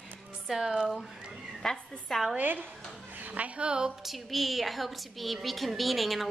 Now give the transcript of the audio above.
So that's the salad. I hope to be reconvening in a